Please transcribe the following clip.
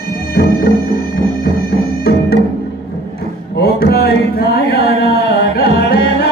ओ।